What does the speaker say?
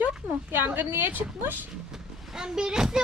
Yok mu? Yangın niye çıkmış? Birisi.